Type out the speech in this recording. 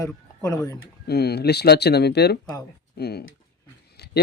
కొనబోయిండు. లిస్టులో వచ్చిందా మీ పేరు? ఆవు.